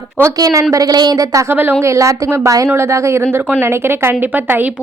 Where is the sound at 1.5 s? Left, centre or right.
Right.